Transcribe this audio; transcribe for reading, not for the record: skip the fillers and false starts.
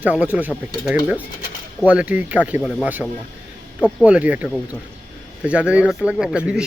আলোচনা সাপেক্ষে। দেখেন বেশ কোয়ালিটি কাকে বলে, মাশাআল্লাহ, টপ কোয়ালিটি একটা কবুতর। তো যাদের এই নটটা লাগবে, একটা বিদেশি।